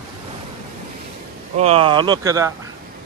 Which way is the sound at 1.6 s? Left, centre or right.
Right.